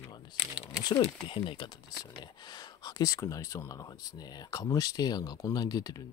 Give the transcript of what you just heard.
のはですね、面白いって変な言い方ですよね。激しくなりそうなのはですね、株主提案がこんなに出てるん